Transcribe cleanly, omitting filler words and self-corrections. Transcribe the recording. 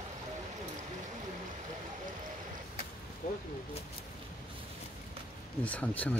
이 산천어.